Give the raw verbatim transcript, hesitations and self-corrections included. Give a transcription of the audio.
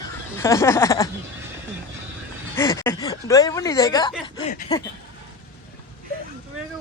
ડોહી બની જાય કા?